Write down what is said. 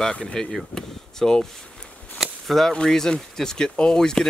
Back and hit you. So for that reason, just always get